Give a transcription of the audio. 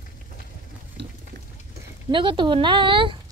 Nếu có tù na.